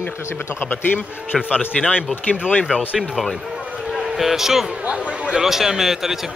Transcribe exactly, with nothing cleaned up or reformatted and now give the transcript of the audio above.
נכנסים בתוך הבתים של פלסטינאים, בודקים דברים והורסים דברים. שוב, זה לא שהם טלית.